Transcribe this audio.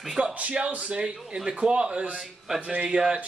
We've got Chelsea in the quarters of the